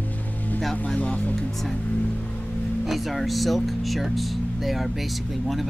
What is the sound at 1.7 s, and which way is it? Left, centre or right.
Music, left.